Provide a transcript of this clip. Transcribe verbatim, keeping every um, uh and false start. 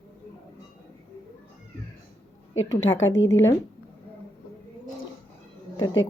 একটু ঢাকা দিয়ে দিলাম। তাতে।